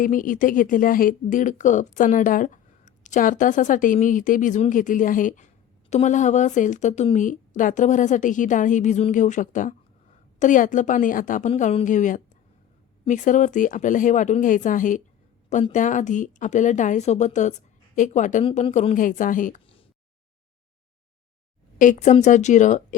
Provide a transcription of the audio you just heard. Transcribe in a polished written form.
मी इथे घेतलेले आहेत 1.5 कप चणा डाळ. 4 तासासाठी मी इथे भिजवून घेतलेली आहे. तुम्हाला हवं असेल तर तुम्ही रात्रभरासाठी ही डाळ ही भिजवून घेऊ शकता. तर यातलं पाणी आता आपण गाळून घेऊयात. मिक्सरवरती आपल्याला हे वाटून घ्यायचं आहे, पण त्याआधी आपल्याला डाळीसोबतच एक वाटण पण करून घ्यायचं आहे. 1 चमचा जिरं.